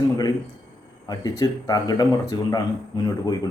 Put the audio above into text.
സിനിമകളെയും അടിച്ച് തകിടം മറിച്ചുകൊണ്ടാണ് മുന്നോട്ട് പോയിക്കൊണ്ടിരിക്കുന്നത്.